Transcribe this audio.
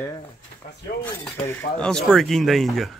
Olha os porquinhos da Índia.